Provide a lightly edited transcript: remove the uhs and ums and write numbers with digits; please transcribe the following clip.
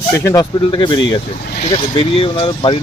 Patient hospital থেকে বেরিয়ে গেছে, ঠিক আছে, বেরিয়ে ওনার বাড়ির।